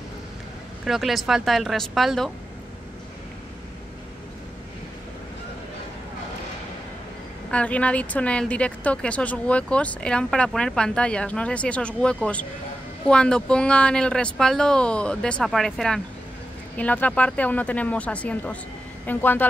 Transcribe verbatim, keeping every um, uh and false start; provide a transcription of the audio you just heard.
Creo que les falta el respaldo. Alguien ha dicho en el directo que esos huecos eran para poner pantallas. No sé si esos huecos cuando pongan el respaldo desaparecerán. Y en la otra parte aún no tenemos asientos. En cuanto a